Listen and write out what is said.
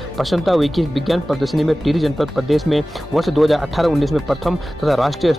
प्रसन्नता हुई कि विज्ञान प्रदर्शनी में टिहरी जनपद प्रदेश में वर्ष 2018-19 में प्रथम तथा राष्ट्रीय।